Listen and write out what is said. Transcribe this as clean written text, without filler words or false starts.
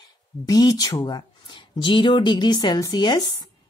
बीच होगा। 0 degree Celsius.